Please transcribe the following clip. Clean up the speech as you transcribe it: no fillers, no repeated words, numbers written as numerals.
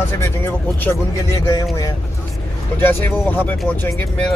से भेजेंगे, वो खुद शगुन के लिए गए हुए हैं। तो जैसे ही वो वहाँ पे पहुँचेंगे,